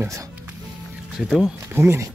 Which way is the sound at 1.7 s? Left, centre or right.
Right.